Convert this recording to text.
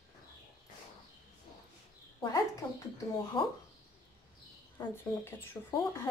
وعاد كنقدموها. هانتوما كتشوفوا.